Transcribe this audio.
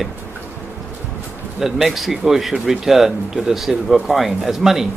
That Mexico should return to the silver coin as money.